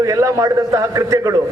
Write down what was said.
ಎಲ್ಲ ಮಾಡಿದಂತಹ ಕೃತ್ಯಗಳು.